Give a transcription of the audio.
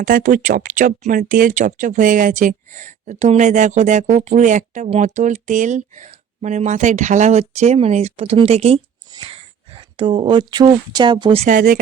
মাথায় পুরো চপচপ, মানে তেল চপচপ হয়ে গেছে। তো তোমরা দেখো দেখো পুরো একটা বোতল তেল মানে মাথায় ঢালা হচ্ছে, মানে প্রথম থেকেই। তো ও চুপচাপ বসে আছে।